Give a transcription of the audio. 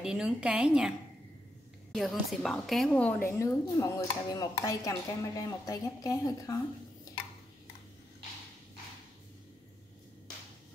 Đi nướng cá nha. Giờ Hương sẽ bỏ cá vô để nướng nha mọi người, tại vì một tay cầm camera, một tay gắp cá hơi khó.